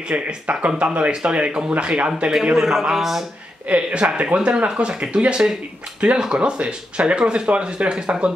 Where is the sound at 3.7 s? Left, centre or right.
Right.